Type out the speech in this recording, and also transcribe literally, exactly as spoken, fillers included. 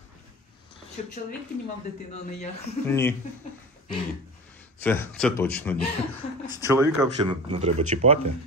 Щоб чоловік піднімав дитину, а не я. Ні. Ні. Це, це точно ні. Чоловіка взагалі не, не треба чіпати.